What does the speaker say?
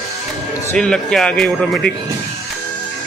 Seal लग के आ गई ऑटोमेटिक।